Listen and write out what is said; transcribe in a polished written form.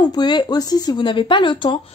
Vous pouvez aussi, si vous n'avez pas le temps,